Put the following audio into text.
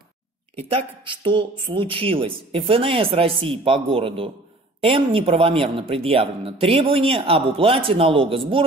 Итак, что случилось? ФНС России по городу М неправомерно предъявлено требование об уплате налога сбора.